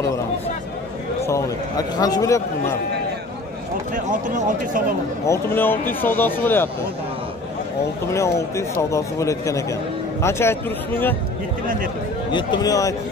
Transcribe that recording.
Olaveramiz. Assalomu alaykum. Aka, qancha bo'lyapti bu narx? 6 million 600 savdo bo'ldi. 6 million 600 savdosi bo'lyapti. 6 million 600 savdosi bo'layotgan ekan. Qancha aytib turibsiz bunga? 7 million deyapti. 7 million aytib.